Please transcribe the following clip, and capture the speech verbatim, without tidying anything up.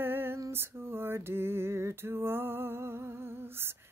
Friends who are dear to us.